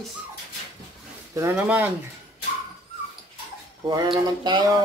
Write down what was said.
Ito na naman. Kuha na naman tayo.